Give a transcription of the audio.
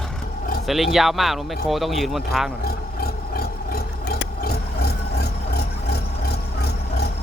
สลิงยาวมาก รถแมคโครต้องยืนบนทางหน่อยนะ